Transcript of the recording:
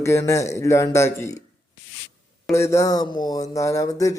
ഇല്ലാണ്ടാക്കി. ഇതാ നാലാമത്തെ.